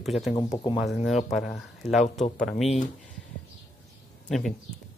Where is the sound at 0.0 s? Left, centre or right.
Centre.